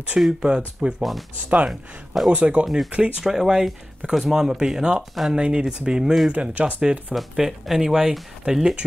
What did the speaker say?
Two birds with one stone. I also got new cleats straight away because mine were beaten up and they needed to be moved and adjusted for the fit anyway. They literally